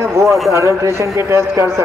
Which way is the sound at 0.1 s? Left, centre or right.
Right.